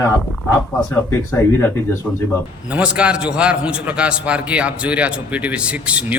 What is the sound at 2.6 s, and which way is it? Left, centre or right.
A man's voice, centre.